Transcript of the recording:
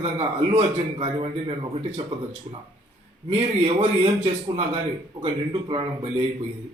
విధంగా అల్లు అర్జున్ కానివ్వండి, నేను ఒకటి చెప్పదలుచుకున్నా, మీరు ఎవరు ఏం చేసుకున్నా కానీ ఒక నిండు ప్రాణం బలి అయిపోయింది.